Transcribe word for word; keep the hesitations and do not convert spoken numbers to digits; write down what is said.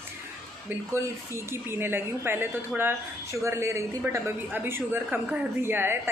बिल्कुल फीकी पीने लगी हूँ। पहले तो थोड़ा शुगर ले रही थी, बट अब अभी अभी शुगर कम कर दिया है।